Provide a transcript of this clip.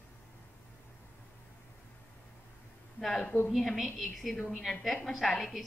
दाल को भी हमें 1 से 2 मिनट तक मसाले के